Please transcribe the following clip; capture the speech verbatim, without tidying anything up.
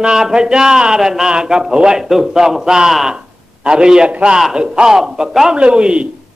นาพจารณากับหวยตุสองซา อริยคราหึพร้อมประกอบลุย